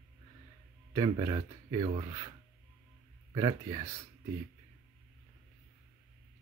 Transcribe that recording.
Temperat Eorf. Gratias tibi.